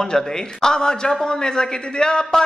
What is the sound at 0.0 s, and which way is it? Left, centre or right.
A man's voice, centre.